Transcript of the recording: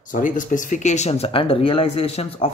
Sorry, the specifications and realizations of